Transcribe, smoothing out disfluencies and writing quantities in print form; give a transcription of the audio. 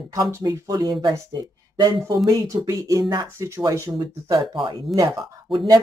Come to me fully invested, than for me to be in that situation with the third party. Never. Would never.